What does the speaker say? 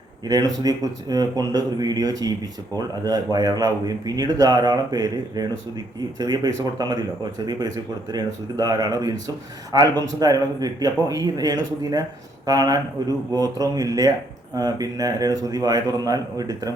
ഈ രേണുസുധിയെക്കുറിച്ച് കൊണ്ട് ഒരു വീഡിയോ ചെയ്യിപ്പിച്ചപ്പോൾ അത് വൈറലാവുകയും പിന്നീട് ധാരാളം പേര് രേണുസുധിക്ക് ചെറിയ പൈസ കൊടുത്താൽ മതിയല്ലോ, അപ്പോൾ ചെറിയ പൈസ കൊടുത്ത് രേണുസുധിക്ക് ധാരാളം റീൽസും ആൽബംസും കാര്യങ്ങളൊക്കെ കിട്ടി. അപ്പോൾ ഈ രേണുസുധിനെ കാണാൻ ഒരു ഗോത്രവുമില്ല. പിന്നെ രേണുസുധി വായ തുറന്നാൽ ഇടിത്തരം.